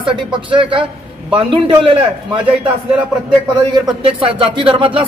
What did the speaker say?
पक्ष आहे का बांधून ठेवलेला आहे. माझ्या इथं असलेला प्रत्येक पदाधिकारी, प्रत्येक जाती धर्मातला.